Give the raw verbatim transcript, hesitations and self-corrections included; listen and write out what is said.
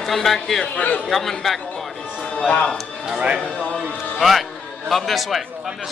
Come back here for the coming back party. Wow. All right. All right. Come this way. Come this.